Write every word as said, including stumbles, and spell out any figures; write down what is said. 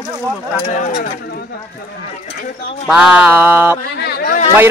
បាទ។